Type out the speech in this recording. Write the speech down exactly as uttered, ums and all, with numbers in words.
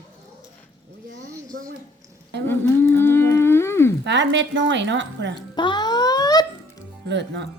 โอ้ยายเบิ่งไว้ อื้อหือ ปลาเม็ดน้อยเนาะพุ่นน่ะ ป๊าด เลิศเนาะ